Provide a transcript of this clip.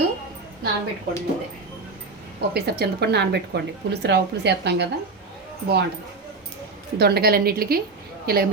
నానబెట్టుకోండి ముందే. ఒకేసారి చింతపండు నానబెట్టుకోండి. పులుసు రావు పులుసు వేస్తాం కదా, బాగుంటుంది. దొండకాయలు అన్నిటికి ఇలా.